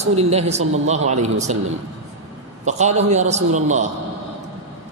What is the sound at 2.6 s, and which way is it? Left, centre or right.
A woman's voice, right.